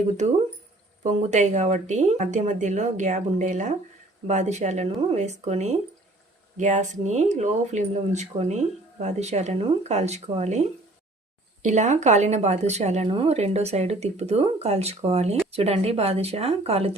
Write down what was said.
ఎగుతూ పొంగుతాయి కాబట్టి మధ్య మధ్యలో గ్యాప్ ఉండేలా బాదుషాలను వేసుకొని గ్యాస్ని లో ఫ్లేమ్లో ఉంచుకొని బాదుషాలను కాల్చుకోవాలి. ఇలా కాలిన బాదుషాలను రెండో సైడు తిప్పుతూ కాల్చుకోవాలి. చూడండి, బాదుషా కాలుతూ.